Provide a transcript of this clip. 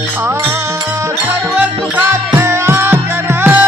सर्व सुखाचे आगर.